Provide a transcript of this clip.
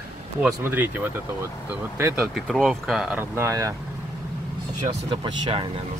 Вот, смотрите, вот это Петровка родная. Сейчас это Почайная.